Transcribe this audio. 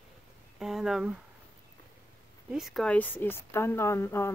And this guys is done on